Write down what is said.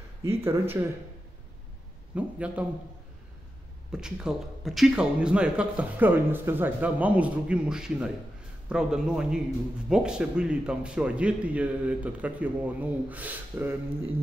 И, короче, ну, я там почихал, не знаю, как там правильно сказать, да, маму с другим мужчиной. Правда, ну, они в боксе были, там все одетые, этот, как его, ну,